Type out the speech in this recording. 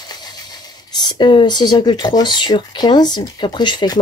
6,3 sur 15. Après, je fais avec ma